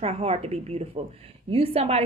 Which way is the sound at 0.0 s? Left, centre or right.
Right.